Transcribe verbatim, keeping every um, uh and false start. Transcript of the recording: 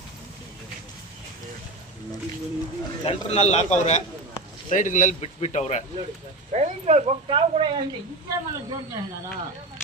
ಸೆಂಟ್ರ್ನಲ್ಲಿ ಹಾಕವ್ರೆ, ಸೈಡ್ಗಳಲ್ಲಿ ಬಿಟ್ಬಿಟ್ಟವ್ರೆ.